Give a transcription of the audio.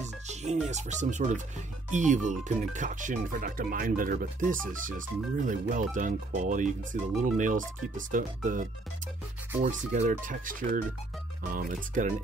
Genius for some sort of evil concoction for Dr. Mindbender, but this is just really well done quality. You can see the little nails to keep the boards together, textured. It's got an